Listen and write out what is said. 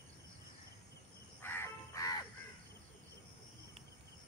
(no speech)